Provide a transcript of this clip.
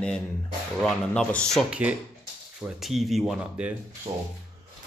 Then run another socket for a TV one up there. So.